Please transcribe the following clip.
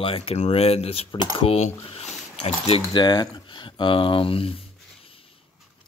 Black and red. That's pretty cool. I dig that.